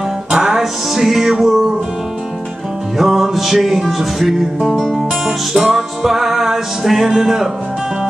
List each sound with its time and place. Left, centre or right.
0.3 s music: centre
3.0 s music: centre